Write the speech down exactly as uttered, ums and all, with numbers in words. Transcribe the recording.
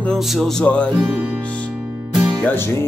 Seus olhos que a gente.